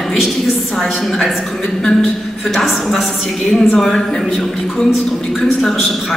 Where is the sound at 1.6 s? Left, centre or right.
Centre.